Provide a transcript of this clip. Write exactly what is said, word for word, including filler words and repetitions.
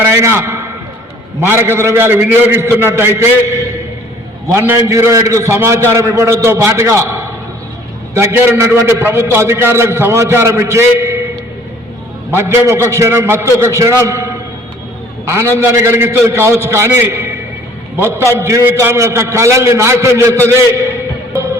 ఎవరైనా మారక ద్రవ్యాలు వినియోగిస్తున్నట్టయితే one nine zero ఎయిట్కు సమాచారం ఇవ్వడంతో పాటుగా దగ్గరున్నటువంటి ప్రభుత్వ అధికారులకు సమాచారం ఇచ్చి, మద్యం ఒక క్షణం, మత్తు ఒక క్షణం ఆనందాన్ని కలిగిస్తుంది కావచ్చు, కానీ మొత్తం జీవితం యొక్క కలల్ని నాశనం చేస్తుంది.